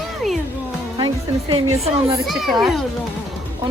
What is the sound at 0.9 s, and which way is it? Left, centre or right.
Speech, centre.